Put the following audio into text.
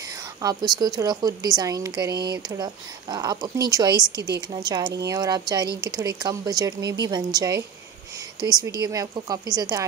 आप उसको थोड़ा ख़ुद डिज़ाइन करें, थोड़ा आप अपनी चॉइस की देखना चाह रही हैं और आप चाह रही हैं कि थोड़े कम बजट में भी बन जाए, तो इस वीडियो में आपको काफ़ी ज़्यादा।